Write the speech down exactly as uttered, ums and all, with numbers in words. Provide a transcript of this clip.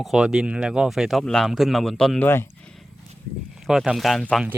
คอดินแล้วก็ไฟท็อปลามขึ้นมาบนต้นด้วย ก็ทำการฝังเข็ม